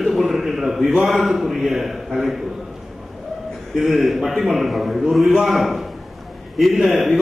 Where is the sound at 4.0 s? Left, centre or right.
Centre.